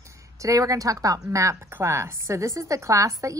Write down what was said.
Today we're going to talk about map class. So this is the class that